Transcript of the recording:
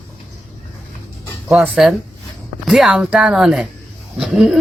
Cosine দি আমটান অনে।